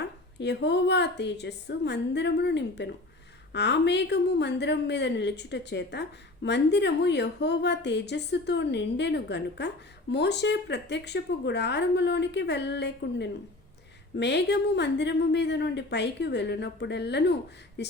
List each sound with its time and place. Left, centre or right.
0.0 s a woman's voice: left